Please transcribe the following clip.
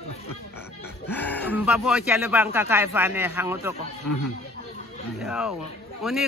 Mbabo chale banka kay fane hangoto ko. Yo. Oni.